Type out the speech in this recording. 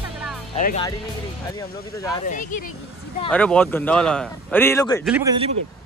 अरे गाड़ी नहीं गिरेगी, खाली हम लोग ही तो जा रहे हैं। गिरेगी सीधा। अरे बहुत गंदा वाला है। अरे ये लोग गए, जल्दी पकड़ जल्दी पकड़।